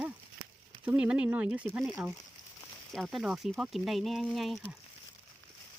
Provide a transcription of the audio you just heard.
ซุมนี้มันน้อยๆอยู่สิพันได้เอา สิเอาแต่ดอกสีพอกินได้แน่ใหญ่ๆค่ะ